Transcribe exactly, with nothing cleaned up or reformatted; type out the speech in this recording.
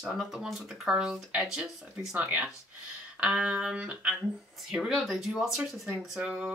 So not the ones with the curled edges, at least not yet. Um, and here we go, they do all sorts of things. So.